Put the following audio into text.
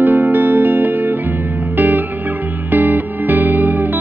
(no speech)